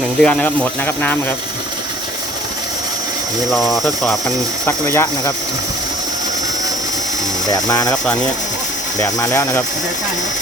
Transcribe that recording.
1 เดือนนะครับหมดนะครับน้ำครับ นี่รอทดสอบกันสักระยะนะครับ แดดมานะครับตอนนี้ แดดมาแล้วนะครับ